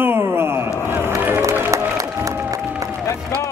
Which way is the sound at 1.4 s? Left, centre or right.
Right.